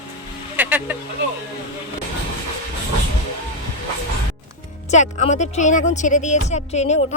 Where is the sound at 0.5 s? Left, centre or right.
Centre.